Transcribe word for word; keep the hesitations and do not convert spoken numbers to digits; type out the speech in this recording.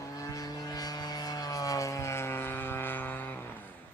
(no speech)